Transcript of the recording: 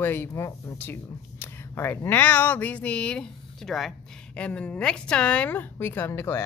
Way you want them to. All right, now these need to dry. And the next time we come to class.